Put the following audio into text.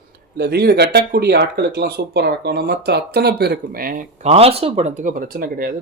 இல்லை வீடு கட்டக்கூடிய ஆட்களுக்கெல்லாம் சூப்பராக இருக்கும். ஆனால் மற்ற அத்தனை பேருக்குமே காசு பணத்துக்கு பிரச்சனை கிடையாது.